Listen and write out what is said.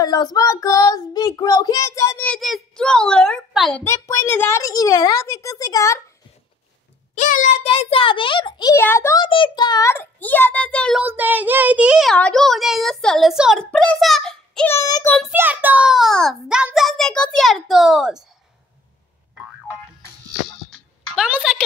Los bancos, micro de stroller para después de dar y de dar de aconsejar y la de saber y a dónde estar y a de los de la sorpresa y la de conciertos, danzas de conciertos. Vamos a